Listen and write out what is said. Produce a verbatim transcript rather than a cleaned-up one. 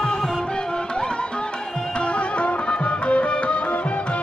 (no speech)